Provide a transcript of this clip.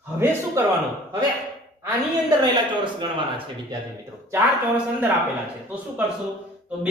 હવે શું કરવાનું? હવે આની અંદર રહેલા ચોરસ ગણવાના છે વિદ્યાર્થી મિત્રો. ચાર ચોરસ અંદર આપેલા છે, તો શું કરશું? તો